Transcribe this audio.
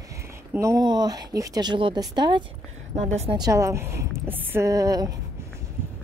Но их тяжело достать. Надо сначала с